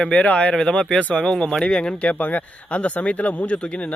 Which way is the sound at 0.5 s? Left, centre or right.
Centre.